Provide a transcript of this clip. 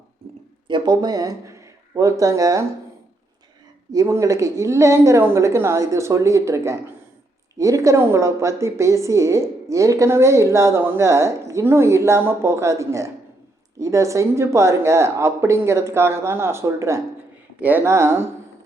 எப்போவுமே ஒருத்தங்க இவங்களுக்கு இல்லைங்கிறவங்களுக்கு நான் இது சொல்லிகிட்டு இருக்கேன். இருக்கிறவங்கள பற்றி பேசி ஏற்கனவே இல்லாதவங்க இன்னும் இல்லாமல் போகாதீங்க, இதை செஞ்சு பாருங்கள் அப்படிங்கிறதுக்காக தான் நான் சொல்கிறேன். ஏன்னா